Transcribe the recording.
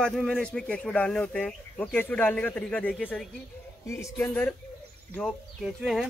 बाद में मैंने इसमें केचुए डालने होते हैं। वो केचुए डालने का तरीका देखिए सर कि इसके अंदर जो केचुए हैं।